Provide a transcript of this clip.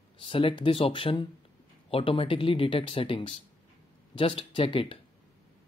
Select this option, automatically detect settings. Just check it.